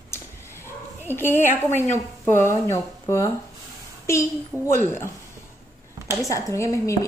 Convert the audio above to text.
Iki aku mau nyoba tiwul. Tapi saat durunge meh mimi.